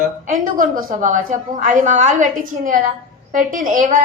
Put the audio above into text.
ఎందుకు కొనుక్కొస్తావు బావా చెప్పు? అది మా వాళ్ళు పెట్టించింది కదా, పెట్టింది. ఎవరు?